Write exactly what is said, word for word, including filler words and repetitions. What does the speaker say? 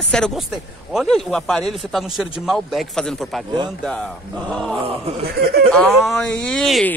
Sério, eu gostei. Olha o aparelho, você tá no cheiro de Malbec fazendo propaganda. Não. Ai!